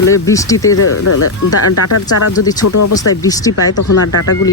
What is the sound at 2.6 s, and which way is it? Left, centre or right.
Speech, left.